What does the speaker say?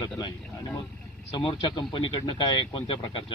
नाही आणि मग समोरच्या कंपनीकडनं काय कोणत्या प्रकारच्या?